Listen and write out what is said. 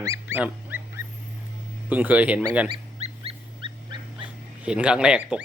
นะครับ เพิ่งเคยเห็นเหมือนกัน เห็นครั้งแรกตก